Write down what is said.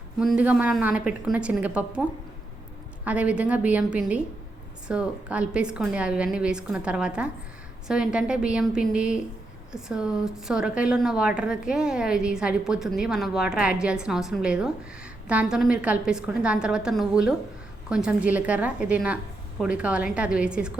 ముందుగా మనం నానబెట్టుకున్న శనగపప్పు, అదేవిధంగా బియ్యం పిండి, సో కలిపేసుకోండి. అవన్నీ వేసుకున్న తర్వాత సో ఏంటంటే బియ్యం పిండి, సో సొరకాయలో ఉన్న వాటర్కే ఇది సరిపోతుంది, మనం వాటర్ యాడ్ చేయాల్సిన అవసరం లేదు. దాంతోనే మీరు కలిపేసుకోండి. దాని తర్వాత నువ్వులు, కొంచెం జీలకర్ర, ఏదైనా పొడి కావాలంటే అది వేసేసుకో.